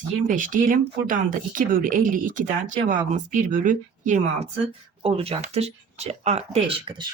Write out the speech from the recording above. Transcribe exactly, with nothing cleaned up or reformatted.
yirmi beş diyelim. Buradan da iki bölü elli ikiden cevabımız bir bölü yirmi altı olacaktır. C, A, D şıkkıdır.